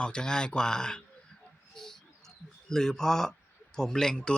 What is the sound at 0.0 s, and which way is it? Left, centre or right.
Speech, centre.